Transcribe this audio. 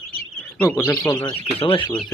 Ну, одним словом, знаєш, скільки залишилось.